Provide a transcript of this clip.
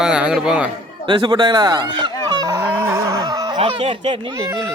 வாங்க, அங்கிட்டு போங்க. ட்ரெஸ் போட்டாங்களா? சரி சரி, நில்லு நில்லு.